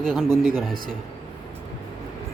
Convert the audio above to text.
এখন বন্দি করা হয়েছে।